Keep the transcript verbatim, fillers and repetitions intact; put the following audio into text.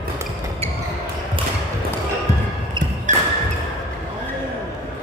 (no speech)